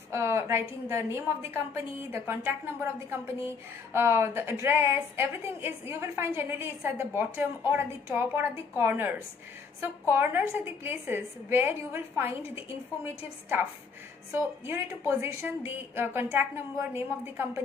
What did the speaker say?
Writing the name of the company, the contact number of the company, the address, everything is, you will find generally it's at the bottom or at the top or at the corners. So corners are the places where you will find the informative stuff. So you need to position the contact number, name of the company.